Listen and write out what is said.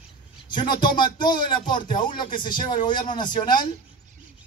Si uno toma todo el aporte, aún lo que se lleva el gobierno nacional,